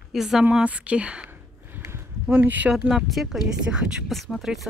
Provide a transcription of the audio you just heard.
Из-за маски. Вон еще одна аптека есть, я хочу посмотреть.